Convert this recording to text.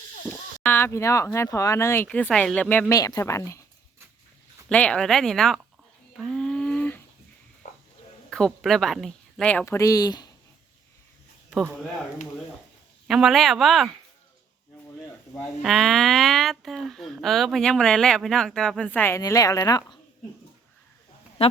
พี่น้องเฮือนพอเนยคือใส่เหลือแม่แม่แถวบ้านนี่ แล้วเลยได้นี่เนาะ ป้า ครบเลยบัดนี้แล้วพอดี โอ้ ยังบ่แล้วบ่ ยังบ่แล้วสบายดี เถอะเออเพิ่นยังบ่ได้แล้วพี่น้องแต่ว่าเพิ่นใส่อันนี้แล้วเลยเนาะ เนาะ